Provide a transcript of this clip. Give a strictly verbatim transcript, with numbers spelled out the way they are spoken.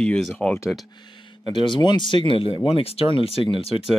U is halted. And there's one signal, one external signal, so it's a